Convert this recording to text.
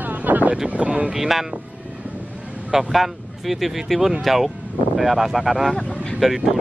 Jadi kemungkinan bahkan 50-50 pun jauh saya rasa, karena dari dulu.